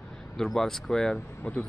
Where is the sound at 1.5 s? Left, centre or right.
Centre.